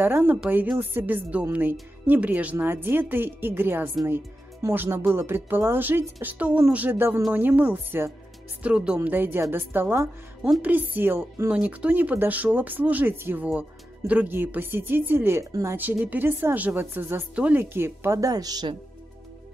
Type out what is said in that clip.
Ресторана появился бездомный, небрежно одетый и грязный. Можно было предположить, что он уже давно не мылся. С трудом дойдя до стола, он присел, но никто не подошел обслужить его. Другие посетители начали пересаживаться за столики подальше.